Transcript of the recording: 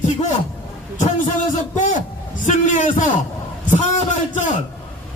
지키고 총선에서 꼭 승리해서 사발전.